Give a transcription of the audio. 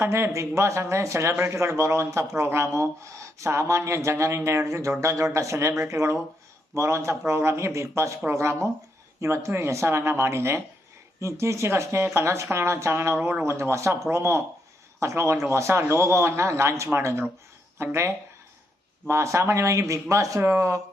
ಅಂದರೆ big boss ಅಂದರೆ ಸೆಲೆಬ್ರಿಟಿಗಳು ಬರುವಂಥ ಪ್ರೋಗ್ರಾಮು. ಸಾಮಾನ್ಯ ಜನರಿಂದ ಹಿಡಿದು ದೊಡ್ಡ ದೊಡ್ಡ ಸೆಲೆಬ್ರಿಟಿಗಳು ಬರುವಂಥ ಪ್ರೋಗ್ರಾಮಿಗೆ big boss programme ಇವತ್ತು ಹೆಸರನ್ನು ಮಾಡಿದೆ. ಇತ್ತೀಚೆಗಷ್ಟೇ ಕಲರ್ಸ್ ಕನ್ನಡ ಚಾನಲ್ ಅವರು ಒಂದು ಹೊಸ ಪ್ರೋಮೋ ಅಥವಾ ಒಂದು ಹೊಸ ಲೋಗೋವನ್ನು ಲಾಂಚ್ ಮಾಡಿದ್ರು. ಅಂದರೆ ಸಾಮಾನ್ಯವಾಗಿ ಬಿಗ್ ಬಾಸ್.